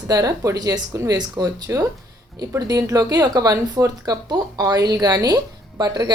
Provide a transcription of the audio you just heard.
పంచదార పొడి చేసుకుని వేసుకోవచ్చు. ఇప్పుడు దీంట్లోకి ఒక 1/4 కప్పు ఆయిల్ కానీ బటర్.